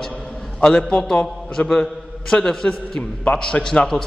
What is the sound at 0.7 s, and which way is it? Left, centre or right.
A man's voice, centre.